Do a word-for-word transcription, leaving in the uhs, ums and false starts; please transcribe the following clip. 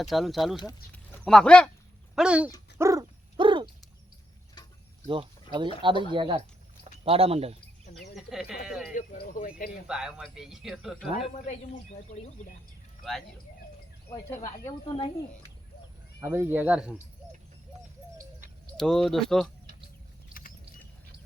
ચાલુ ચાલુ છે. આમ આખું રે હડ, હુર, હુર. જો આ બધી આ બધી જેગાર પાડા મંડળ. હા? આ બધી જેગાર છે. તો દોસ્તો.